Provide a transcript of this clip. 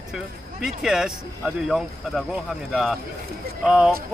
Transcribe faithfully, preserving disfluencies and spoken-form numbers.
B T S 아주 young하다고 합니다. 어,